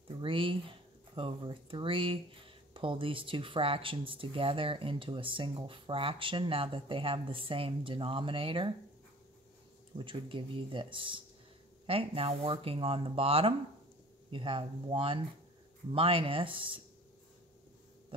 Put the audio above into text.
3 over 3. Pull these two fractions together into a single fraction now that they have the same denominator, which would give you this. Okay, now working on the bottom, you have 1 minus the